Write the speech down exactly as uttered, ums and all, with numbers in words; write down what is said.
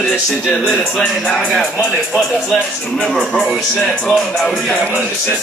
That shit just lit a flame. Now I got money, fuck the flash. Remember, bro, with Santa Claus. Now we got money.